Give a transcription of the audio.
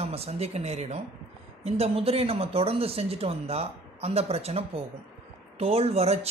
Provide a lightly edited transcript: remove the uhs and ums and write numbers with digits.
நம்ம சந்திக்க நேரிடும். இந்த முதிரையை நம்ம தொடர்ந்து செஞ்சுட்டு வந்தால் அந்த பிரச்சனை போகும். தோல் வறட்சி.